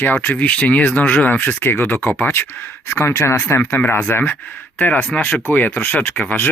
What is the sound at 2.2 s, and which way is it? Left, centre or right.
Speech, left.